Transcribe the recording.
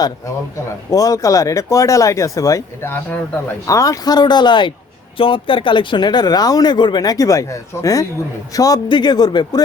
All colour. All colour. এটা কয়টা light আছে ভাই? এটা 18টা লাইট। 18টা লাইট। চমৎকার কালেকশন। এটা রাউন্ডে ঘুরবে নাকি ভাই? হ্যাঁ, সব দিকে ঘুরবে। সব দিকে ঘুরবে পুরো।